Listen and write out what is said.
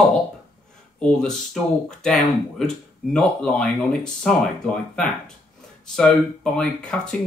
Top or the stalk downward, not lying on its side like that. So by cutting